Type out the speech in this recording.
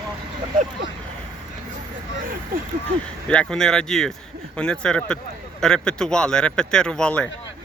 Як вони радіють. Вони це репетували, репетирували.